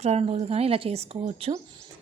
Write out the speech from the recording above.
శుక్రవారం రోజు కానీ ఇలా చేసుకోవచ్చు.